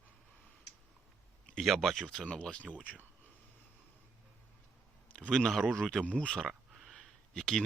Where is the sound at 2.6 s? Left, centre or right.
Right.